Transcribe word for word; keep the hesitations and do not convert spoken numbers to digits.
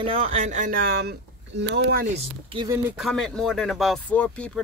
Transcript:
You know, and, and um, no one is giving me comment more than about four people.